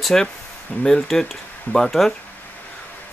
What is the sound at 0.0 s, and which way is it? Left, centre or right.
Speech, centre.